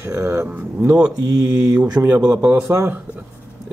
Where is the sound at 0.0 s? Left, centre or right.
Right.